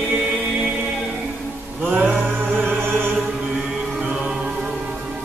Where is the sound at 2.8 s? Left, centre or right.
Right.